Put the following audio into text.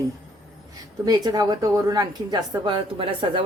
तुम्ही याच्यात हवं तर वरून आणखीन जास्त तुम्हाला सजावट.